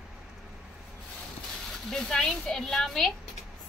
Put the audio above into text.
Designs எல்லாமே.